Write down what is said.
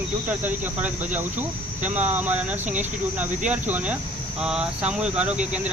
Tutor તરીકે ફરજ બજાવું છું. તેમાં અમારા નર્સિંગ ઇન્સ્ટિટ્યૂટના વિદ્યાર્થીઓને સામૂહિક આરોગ્ય કેન્દ્ર.